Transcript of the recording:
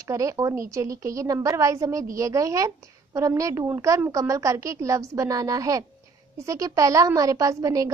करें और नीचे लिखें। ये नंबर वाइज हमें दिए गए हैं और हमने ढूंढकर मुकम्मल करके एक लफ्ज़ बनाना है। जैसे कि पहला हमारे पास बनेगा।